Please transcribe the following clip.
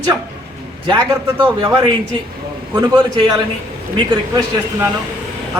కొంచెం జాగ్రత్తతో వ్యవహరించి కొనుగోలు చేయాలని మీకు రిక్వెస్ట్ చేస్తున్నాను.